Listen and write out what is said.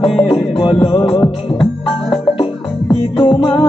পলক কি তোমার।